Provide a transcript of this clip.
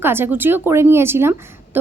কাচাকুচিও করে নিয়েছিলাম। তো।